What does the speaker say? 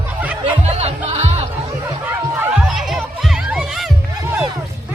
เพลงน่ารักมาก